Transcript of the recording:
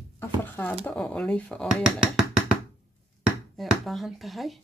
4 qaado oo olive oil ah ayay u baahan tahay.